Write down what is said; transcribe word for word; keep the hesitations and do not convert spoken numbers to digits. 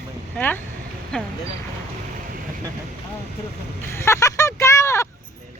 हा? का हो?